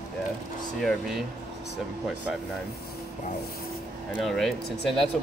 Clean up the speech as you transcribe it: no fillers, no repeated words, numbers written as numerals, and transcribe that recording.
Yeah, CRV 7.59. Wow. I know, right? It's insane. That's what